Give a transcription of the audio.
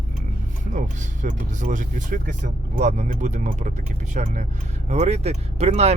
Ну, все буде залежати від швидкості. Ладно, не будемо про таке печальне говорити. Принаймні.